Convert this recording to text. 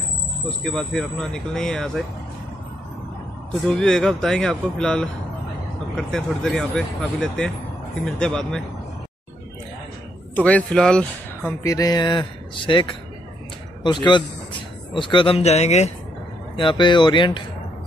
उसके बाद फिर अपना निकलना ही है यहाँ से। तो जो भी होएगा बताएंगे आपको। फ़िलहाल अब करते हैं थोड़ी देर यहाँ पे, खा पी लेते हैं, फिर मिलते हैं बाद में। तो गाइस फ़िलहाल हम पी रहे हैं सेक, उसके बाद हम जाएंगे यहाँ पे ओरिएंट।